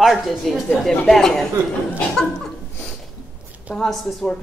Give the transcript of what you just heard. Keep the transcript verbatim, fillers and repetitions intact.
Heart disease that did them in. The hospice workers.